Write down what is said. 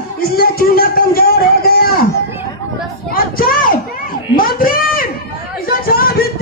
इसलिए चूना कमजोर हो गया। अच्छा मंत्री, इसे।